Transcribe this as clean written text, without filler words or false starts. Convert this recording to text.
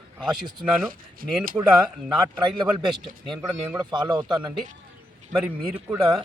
ఆశిస్తున్నాను. నేను కూడా నా try level best నేను కూడా ఫాలో అవుతానండి. మరి మీరు కూడా.